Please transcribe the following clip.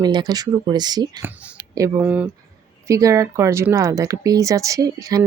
লেখা শুরু করেছি এবং ফিগার আর্ট করার জন্য আলাদা একটা পেজ আছে এখানে।